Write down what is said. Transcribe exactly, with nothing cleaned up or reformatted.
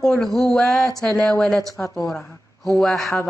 نقول هو تناولت فطورها، هو حضر.